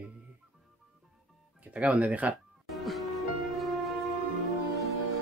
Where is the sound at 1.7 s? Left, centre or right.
Right.